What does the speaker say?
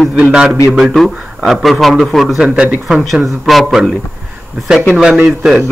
Will not be able to perform the photosynthetic functions properly. The second one is the